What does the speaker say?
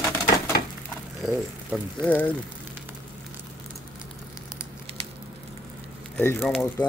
Hey, looking good. He's almost done.